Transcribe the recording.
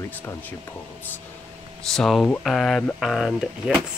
expansion ports. So, and yep,